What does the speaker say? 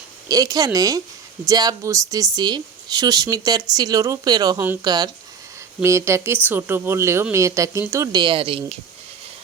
এখানে যা বুঝতেছি, সুস্মিতার ছিল রূপের অহংকার। মেয়েটাকে ছোট বললেও মেয়েটা কিন্তু ডেয়ারিং।